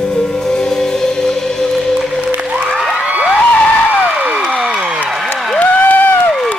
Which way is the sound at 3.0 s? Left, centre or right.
Right.